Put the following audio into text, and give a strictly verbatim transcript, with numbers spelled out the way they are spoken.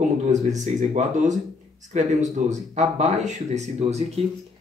Como duas vezes seis é igual a doze, escrevemos doze abaixo desse doze aqui.